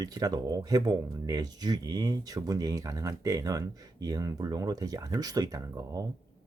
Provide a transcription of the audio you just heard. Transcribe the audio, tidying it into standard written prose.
일지라도 회복 내주의 처분 이행이 가능한 때에는 이행불능으로 되지 않을 수도 있다는 거.